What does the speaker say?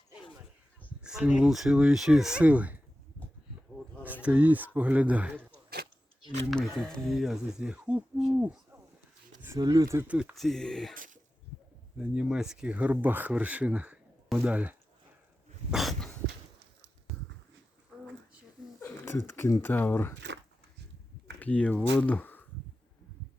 Символ чоловічої сили. Стоїть, споглядає. І ми тут, і я тут є. Ху-ху. Салюти тут ті. На німецьких горбах, вершинах. Далі. Тут кентавр п'є воду.